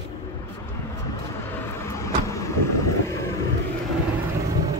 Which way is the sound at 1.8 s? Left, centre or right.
Centre.